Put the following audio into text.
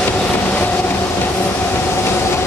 (no speech)